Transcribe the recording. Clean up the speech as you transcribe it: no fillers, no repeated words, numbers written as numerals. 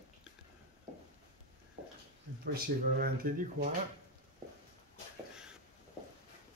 E poi si va avanti di qua.